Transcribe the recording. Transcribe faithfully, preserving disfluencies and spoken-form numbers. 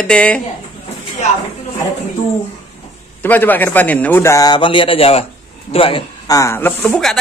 D. Ada pintu. Coba coba ke depanin. Udah, Abang lihat aja, Bang. Coba. Ah, lu buka.